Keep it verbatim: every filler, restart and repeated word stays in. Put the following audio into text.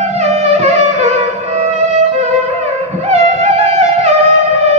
(no speech)